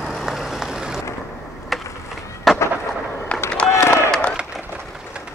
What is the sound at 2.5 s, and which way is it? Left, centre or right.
Fireworks, centre.